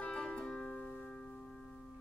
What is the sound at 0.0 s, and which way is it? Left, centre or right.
Music, left.